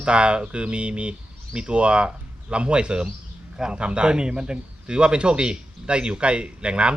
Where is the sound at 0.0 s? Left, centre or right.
Right.